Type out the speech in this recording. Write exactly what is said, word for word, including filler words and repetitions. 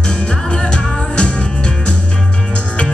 Another hour.